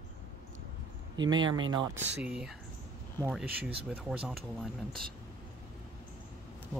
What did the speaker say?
You may or may not see more issues with horizontal alignment.